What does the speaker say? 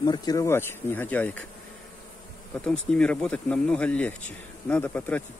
Маркировать негодяек. Потом с ними работать намного легче. Надо потратить.